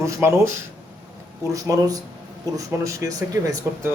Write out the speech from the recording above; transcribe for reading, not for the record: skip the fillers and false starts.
পুরুষ মানুষকে স্যাক্রিফাইস করতে।